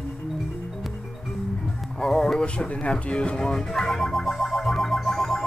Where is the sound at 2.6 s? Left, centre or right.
Left.